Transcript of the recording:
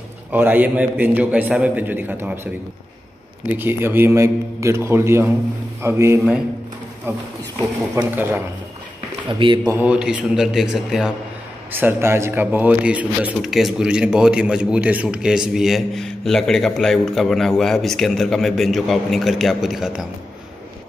और आइए मैं बेंजो कैसा है, मैं बेंजो दिखाता हूँ आप सभी को। देखिए अभी मैं गेट खोल दिया हूँ, अब ये मैं अब इसको ओपन कर रहा हूँ। अभी ये बहुत ही सुंदर देख सकते हैं आप, सरताज का बहुत ही सुंदर सूटकेस गुरुजी ने, बहुत ही मजबूत है, सूटकेस भी है, लकड़े का प्लाईवुड का बना हुआ है। अब इसके अंदर का मैं बेंजो का ओपनिंग करके आपको दिखाता हूँ।